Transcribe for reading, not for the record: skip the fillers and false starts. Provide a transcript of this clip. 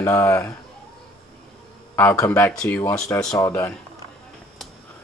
And I'll come back to you once that's all done.